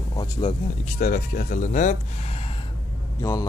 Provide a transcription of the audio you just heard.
Ochiladigan ikki tarafga qilinib, yon.